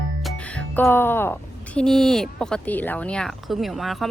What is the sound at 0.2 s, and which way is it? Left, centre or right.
Speech, centre.